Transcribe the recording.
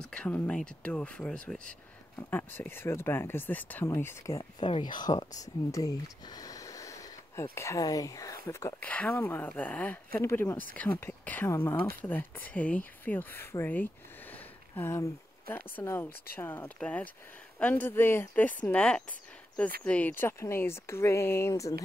Come and made a door for us, which I'm absolutely thrilled about because this tunnel used to get very hot indeed. Okay, we've got chamomile there. If anybody wants to come and pick chamomile for their tea, feel free. That's an old chard bed. Under this net, there's the Japanese greens and